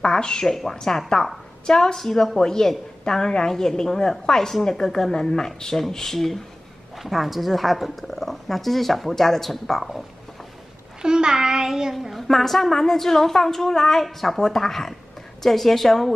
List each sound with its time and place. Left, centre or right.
0.0 s a woman's voice: centre
7.0 s speech: centre
11.0 s child singing: centre
11.9 s a woman's voice: centre